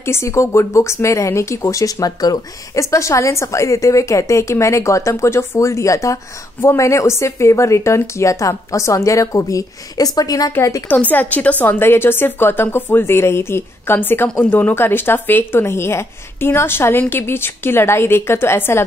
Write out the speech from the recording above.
किसी को good books में रहने की कोशिश मत करो। इस पर शालीन सफाई देते हुए कहते हैं कि मैंने गौतम को जो फूल दिया था वो मैंने उससे फेवर रिटर्न किया था और सौंदर्य को भी। इस पर टीना कहती तुमसे अच्छी तो सौंदर्य जो सिर्फ गौतम को फूल दे रही थी, कम से कम उन दोनों का रिश्ता फेक तो नहीं है। टीना और शालीन के बीच की लड़ाई देखकर तो ऐसा लग